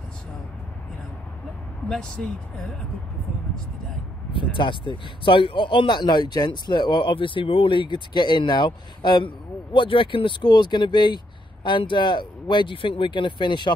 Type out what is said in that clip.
So, you know, let's see a good performance today. Fantastic. So on that note, gents, look, well, obviously we're all eager to get in now. What do you reckon the score's going to be, and where do you think we're going to finish up?